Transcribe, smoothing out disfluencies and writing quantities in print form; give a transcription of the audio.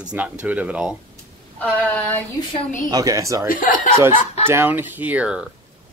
It's not intuitive at all. You show me. Okay, sorry. So it's down here.